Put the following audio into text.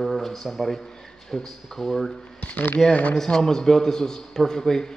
And somebody hooks the cord. And again, when this home was built, this was perfectly.